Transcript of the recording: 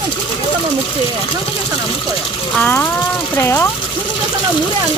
중국에서만 먹지 한국에서는 안 먹어요. 아, 그래요? 중국에서는 물에 안.